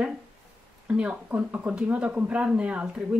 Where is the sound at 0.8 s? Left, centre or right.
Centre.